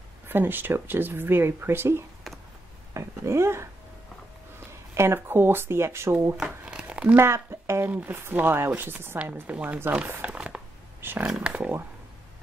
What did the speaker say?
finish to it, which is very pretty over there. And of course the actual map and the flyer, which is the same as the ones I've shown before.